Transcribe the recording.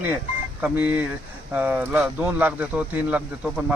का मी 2 लाख देतो, 3 लाख देतो, पण.